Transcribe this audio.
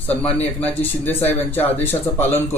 सन्माननीय एकनाथजी शिंदे साहेब यांच्या आदेशाचं पालन करून.